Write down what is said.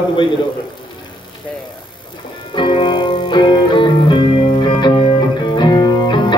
The way get over.